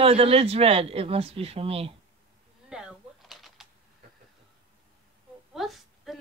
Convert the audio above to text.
No, the lid's red. It must be for me. No. What's the